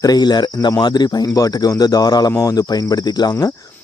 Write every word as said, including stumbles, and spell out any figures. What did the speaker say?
Trailer இந்த மாதிரி பயன்பாட்டுக்கு வந்து தாராளமாக வந்து பயன்படுத்திக்கலாங்க.